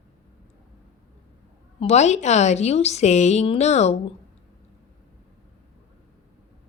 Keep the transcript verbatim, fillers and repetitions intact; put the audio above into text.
Why are you saying now?